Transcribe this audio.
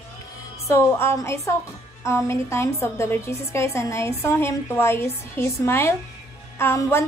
So I saw many times of the Lord Jesus Christ, and I saw him twice. He smiled. One